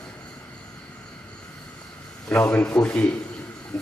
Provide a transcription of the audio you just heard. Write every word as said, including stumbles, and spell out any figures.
เราเป็นผู้ที่